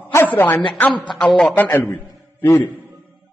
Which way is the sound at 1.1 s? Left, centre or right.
Centre.